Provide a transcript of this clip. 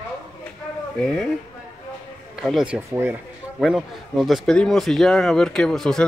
¿Eh? Jala hacia afuera. Bueno, nos despedimos y ya a ver qué sucede.